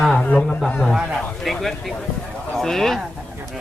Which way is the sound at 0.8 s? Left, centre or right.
Centre.